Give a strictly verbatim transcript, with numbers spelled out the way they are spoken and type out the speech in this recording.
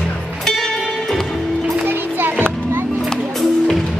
Смотрите, она.